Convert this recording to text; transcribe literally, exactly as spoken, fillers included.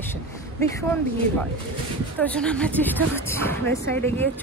ভীষণ ভিড় হয়, তো ওই জন্য আমরা চেষ্টা করছি ওয়েস্ট সাইডে গিয়ে।